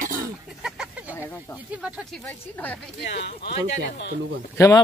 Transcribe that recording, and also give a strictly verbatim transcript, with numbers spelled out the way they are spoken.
Khe ma.